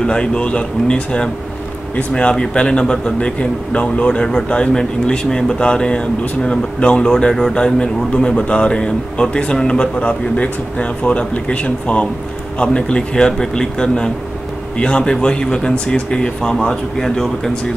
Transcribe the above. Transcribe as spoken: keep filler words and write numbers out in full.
जुलाई दो हज़ार उन्नीस है। इसमें आप ये पहले नंबर पर देखें, download advertisement English में बता रहे हैं, दूसरे number download advertisement Urdu में बता रहे हैं और तीसरे नंबर पर आप ये देख सकते हैं for application form. आपने क्लिक here पे क्लिक करना है। यहाँ पे वही वैकेंसीज़ के ये फॉर्म आ चुके हैं जो वैकेंसीज।